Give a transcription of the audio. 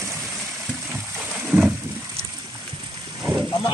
Ama.